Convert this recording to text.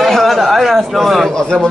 ありがとうございます。